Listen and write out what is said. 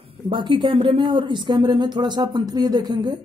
बाकी कैमरे में और इस कैमरे में थोड़ा सा आप अंतर ये देखेंगे।